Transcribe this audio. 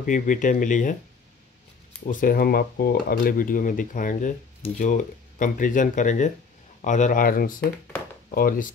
भी बिटें मिली हैं, उसे हम आपको अगले वीडियो में दिखाएंगे, जो कंपैरिजन करेंगे अदर आयरन से। और इस।